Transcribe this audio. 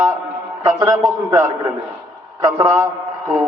कचऱ्यापासून तयार केलेले आहे. कचरा तो.